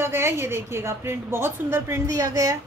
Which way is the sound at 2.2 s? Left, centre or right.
Right.